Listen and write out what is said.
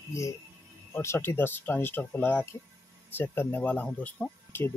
ये 6810 ट्रांजिस्टर को लगा के चेक करने वाला हूँ दोस्तों।